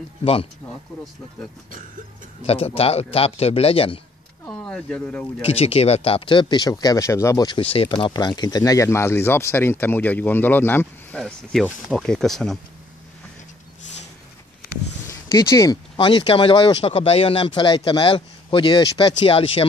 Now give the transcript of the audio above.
Van. Na, akkor azt letett. Tehát a táp több legyen? Ah, egyelőre úgy. Kicsikével táp több, és akkor kevesebb zabocska, hogy szépen apránként. Egy negyed mázli zab szerintem, úgy, ahogy gondolod, nem? Persze. Jó, oké, köszönöm. Kicsim, annyit kell majd Lajosnak, ha bejön, nem felejtem el, hogy speciális ilyen.